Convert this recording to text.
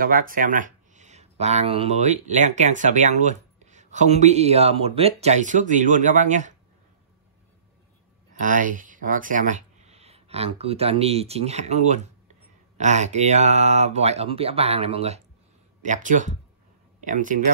Các bác xem này, vàng mới leng keng sờ beng luôn, không bị một vết chảy xước gì luôn các bác nhé. Đây, các bác xem này, hàng Kutani chính hãng luôn. Cái vòi ấm vẽ vàng này mọi người, đẹp chưa? Em xin phép.